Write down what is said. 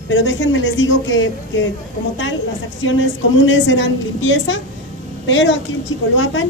Pero déjenme les digo que como tal las acciones comunes eran limpieza, pero aquí en Chicoloapan